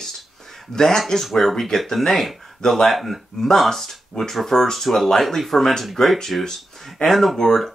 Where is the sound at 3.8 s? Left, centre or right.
Centre.